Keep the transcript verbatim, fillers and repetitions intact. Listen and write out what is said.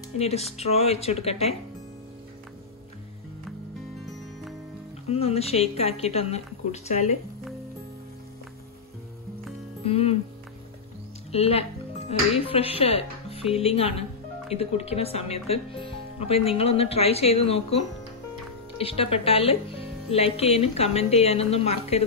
ഇനി ഒരു സ്ട്രോ വെച്ചെടുക്കട്ടെ. ഒന്നൊന്ന് ഷേക്ക് ആക്കിയിട്ടൊന്ന് കുടിച്ചാൽ നല്ല റീഫ്രഷ് ഫീലിംഗ് ആണ് ഇത് കുടിക്കുന്ന സമയത്ത്. അപ്പോൾ നിങ്ങളൊന്ന് ട്രൈ ചെയ്ത് നോക്കൂ. ഇഷ്ടപ്പെട്ടാൽ ലൈക്ക് ചെയ്യാനും കമൻറ്റ് ചെയ്യാനൊന്നും മറക്കരുത്.